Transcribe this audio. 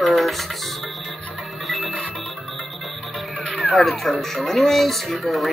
First. Part of Turtle Show anyways, here go.